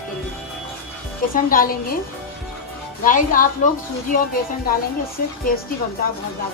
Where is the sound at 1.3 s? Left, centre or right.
Left.